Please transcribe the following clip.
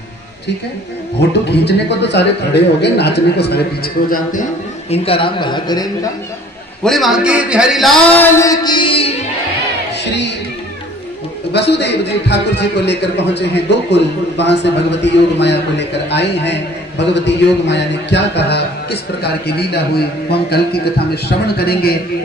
ठीक है, फोटो खींचने को तो सारे खड़े हो गए, नाचने को सारे पीछे हो जाते हैं। इनका राम भला करे इनका। बोले बांके बिहारी लाल की। श्री वसुदेव जी ठाकुर जी को लेकर पहुंचे हैं गोकुल। वहां से भगवती योग माया को लेकर आए हैं। भगवती योग माया ने क्या कहा, किस प्रकार की लीला हुई, वो हम कल की कथा में श्रवण करेंगे।